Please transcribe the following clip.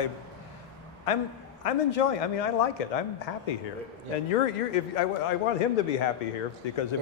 I'm enjoying. I mean, I like it. I'm happy here. And I want him to be happy here because if